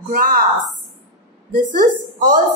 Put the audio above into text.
Grass. This is also